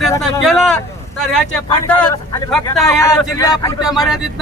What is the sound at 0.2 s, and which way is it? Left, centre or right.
Speech, centre.